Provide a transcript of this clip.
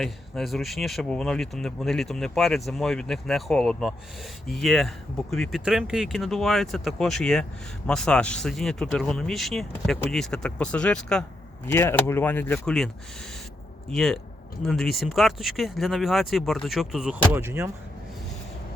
Найзручніше, бо вони літом не парять, зимою від них не холодно. Є бокові підтримки, які надуваються, також є масаж. Сидіння тут ергономічні, як водійська, так і пасажирська. Є регулювання для колін. Є на дві сім-карточки для навігації, бардачок тут з охолодженням.